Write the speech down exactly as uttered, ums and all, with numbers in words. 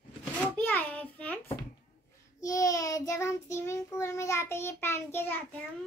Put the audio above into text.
वो भी आया है फ्रेंड्स। ये जब हम स्विमिंग पूल में जाते हैं ये पहन के जाते हैं हम।